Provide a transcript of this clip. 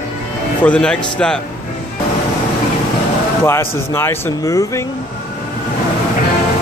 For the next step. Glass is nice and moving.